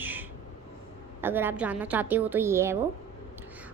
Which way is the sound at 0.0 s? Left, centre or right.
Centre.